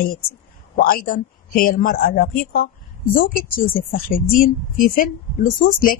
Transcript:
حياتي. وأيضا هي المرأة الرقيقة زوجة يوسف فخر الدين في فيلم لصوص لكن.